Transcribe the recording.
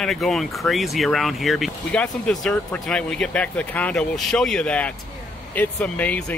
Kind of going crazy around here. We got some dessert for tonight. When we get back to the condo, we'll show you that. It's amazing.